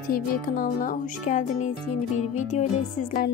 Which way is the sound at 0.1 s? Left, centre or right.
Left.